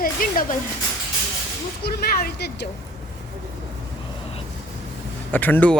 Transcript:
થઈ ગયું ને ડબલ. હું સ્કૂલમાં આવી રીતે જ જાઉં. આ ઠંડુ.